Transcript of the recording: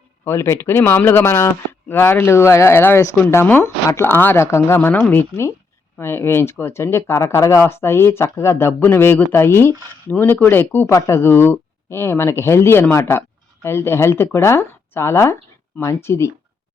Whole పెట్టుకుని మామూలుగా మన గారెలు ఎలా వేసుకుంటామో అట్లా ఆ రకంగా మనం వీటిని వేయించుకోవచ్చండి. కరకరగా వస్తాయి, చక్కగా దబ్బున వేగుతాయి, నూనె కూడా ఎక్కువ పట్టదు. మనకి హెల్దీ అనమాట. హెల్త్ కూడా చాలా మంచిది.